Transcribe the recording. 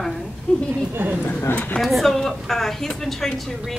And so he's been trying to read.